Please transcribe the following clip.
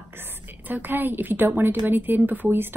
It's okay if you don't want to do anything before you start.